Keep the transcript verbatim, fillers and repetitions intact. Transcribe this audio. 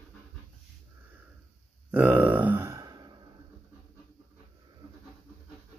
어.